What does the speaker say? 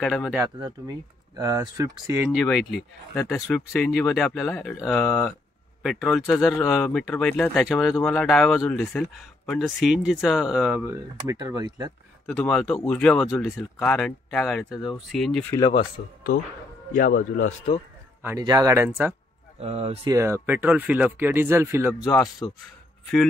गाड्यांमध्ये आता जर तुम्ही स्विफ्ट CNG बघितली तर त्या स्विफ्ट CNGमध्ये आपल्याला पेट्रोलचं जर मीटर बघितलं त्याच्यामध्ये तुम्हाला डाव्या बाजूला दिसेल, पण जर CNGचं मीटर बघितलं तर तुम्हाला तो उजव्या बाजूला दिसेल, कारण त्या गाडीचा जो CNG fill up असतो तो या बाजूला असतो. आणि ज्या गाड्यांचा petrol fill up किंवा diesel fill up जो असतो, फ्यूल.